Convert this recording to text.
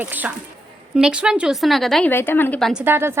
Extra. Next one చూస్తున్నా కదా, ఇవైతే మనకి పంచదార.